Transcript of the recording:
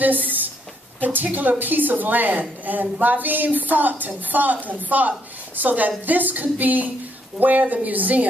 This particular piece of land, and MaVynee fought and fought and fought so that this could be where the museum.